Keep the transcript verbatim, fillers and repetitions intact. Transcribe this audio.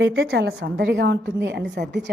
అయితే చాలా సందడిగా ఉంటుంది అని సర్ది.